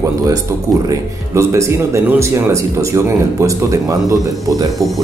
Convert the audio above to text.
Cuando esto ocurre, los vecinos denuncian la situación en el puesto de mando del Poder Popular.